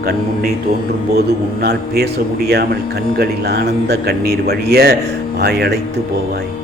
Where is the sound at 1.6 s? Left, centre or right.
Right.